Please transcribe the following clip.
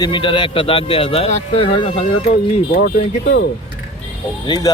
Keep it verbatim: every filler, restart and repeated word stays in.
মিটারে একটা দাগ দেওয়া যায়। একটাই হয় না স্যার, এটা তো ই বড় ট্যাঙ্কি তো। রিজার্ভ।